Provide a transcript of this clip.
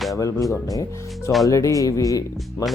అవైలబుల్గా ఉన్నాయి. So already ఇవి మన.